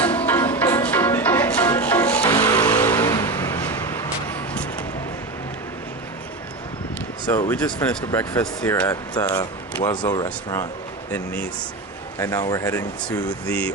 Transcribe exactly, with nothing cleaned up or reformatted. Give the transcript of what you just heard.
So we just finished the breakfast here at uh, Oiseau restaurant in Nice, and now we're heading to the